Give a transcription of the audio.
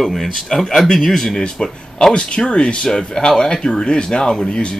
Man, I've been using this, but I was curious of how accurate it is. Now I'm going to use it.